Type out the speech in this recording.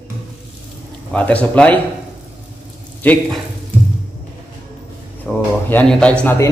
Water supply. Check. So, yan yung tiles natin.